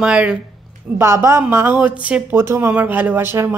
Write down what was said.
আমার বাবা মা হচ্ছে প্রথম আমার ভালোবাসার।